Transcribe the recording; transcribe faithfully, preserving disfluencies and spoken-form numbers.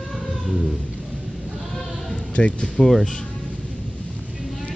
Ooh. Take the Porsche.